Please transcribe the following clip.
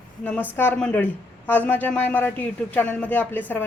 नमस्कार मंडळी, आज माझ्या माय मराठी यूट्यूब चॅनलमध्ये आपले सर्वांचे.